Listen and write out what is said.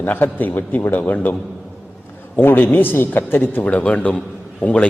நகத்தை வெட்டிவிட வேண்டும், உங்களுடைய மீசையை கத்தரித்து விட வேண்டும், உங்களை.